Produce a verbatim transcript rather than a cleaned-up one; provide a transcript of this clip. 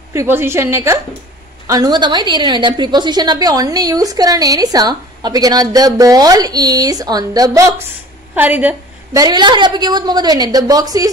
ප්‍රිපොසිෂන් එක අනුව තමයි තීරණය වෙන්නේ. දැන් ප්‍රිපොසිෂන් අපි on use කරන්නේ ඒ නිසා අපි කියනවා the ball is on the box. හරිද? බැරි වෙලා හරි අපි කිව්වොත් මොකද වෙන්නේ? The box is.